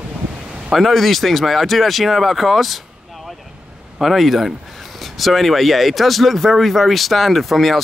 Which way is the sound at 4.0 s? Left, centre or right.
Centre.